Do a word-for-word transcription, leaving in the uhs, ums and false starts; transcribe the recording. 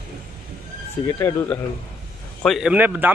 সিগারেটটা একটু রাখেন। কই এমনি দাম।